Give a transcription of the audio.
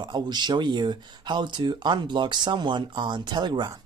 I will show you how to unblock someone on Telegram.